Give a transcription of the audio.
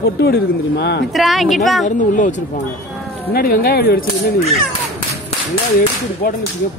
பொட்டு வெடி இருக்கு தெரியுமா? மித்ரா, இங்கிட்டு வா. மருந்து உள்ள வச்சிருப்பாங்க. முன்னாடி வெங்காயம் வெடி வெடிச்சது இல்லை, நீங்க வெங்காயம் எடுத்து போட்டோன்னு வச்சுக்கோங்க.